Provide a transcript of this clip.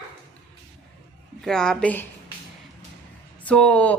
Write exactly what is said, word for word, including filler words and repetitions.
Grabe. So,